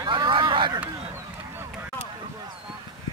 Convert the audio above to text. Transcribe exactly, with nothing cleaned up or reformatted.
Roger, Roger, Roger.